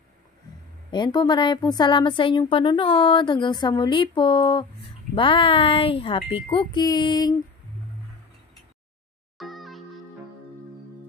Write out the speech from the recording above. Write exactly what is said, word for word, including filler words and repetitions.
Ayan po, marami pong salamat sa inyong panonood. Hanggang sa muli po. Bye! Happy cooking!